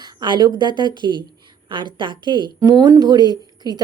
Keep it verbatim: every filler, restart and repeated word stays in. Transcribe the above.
আলোকদাতা কে, আর তাকে মন ভরে।